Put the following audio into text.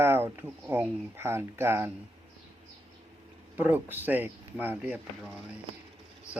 าทุกองค์ผ่านการ ปลุกเสกมาเรียบร้อย